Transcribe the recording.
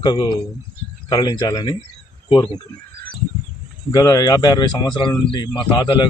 పక్కకు తరలించాలని కోరుకుంటున్నాం. గత 50-60 సంవత్సరాల నుండి మా తాతల.